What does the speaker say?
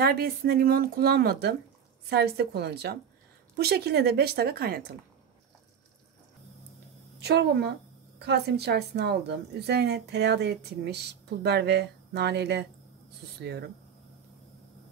Şerbiyesine limon kullanmadım. Serviste kullanacağım. Bu şekilde de 5 dakika kaynatalım. Çorbamı kasem içerisine aldım. Üzerine tereyağı da eritilmiş pul biber ve nane ile süslüyorum.